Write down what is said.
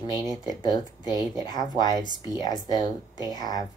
Commandeth that both they that have wives be as though they have.